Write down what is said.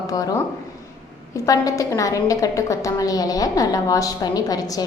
போகிறோம். இது பண்ணுறதுக்கு நான் 2 கட்டு கொத்தமல்லி இலையை நல்லா வாஷ் பண்ணி பறித்து.